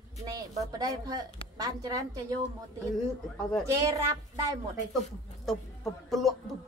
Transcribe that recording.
នេះបើប្តីភើបានច្រើនจะโยមកទៀត เอาแบบ เจรับได้หมด ไปตบตบปลวก។